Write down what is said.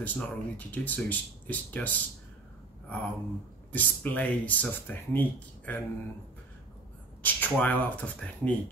It's not really jiu-jitsu, it's just displays of technique and trial out of technique.